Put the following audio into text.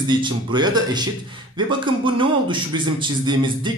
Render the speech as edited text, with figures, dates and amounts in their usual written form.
için buraya da eşit. Ve bakın bu ne oldu şu bizim çizdiğimiz dik